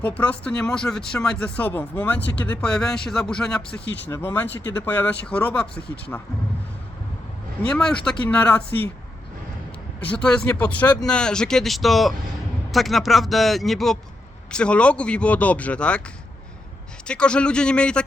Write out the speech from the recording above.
Po prostu nie może wytrzymać ze sobą. W momencie, kiedy pojawiają się zaburzenia psychiczne, w momencie, kiedy pojawia się choroba psychiczna, nie ma już takiej narracji, że to jest niepotrzebne, że kiedyś to tak naprawdę nie było psychologów i było dobrze, tak? Tylko że ludzie nie mieli